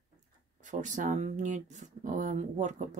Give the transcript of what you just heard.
for some new work.